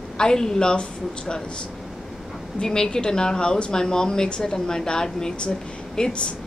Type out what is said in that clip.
I love fuchkas. We make it in our house. My mom makes it and my dad makes it. It's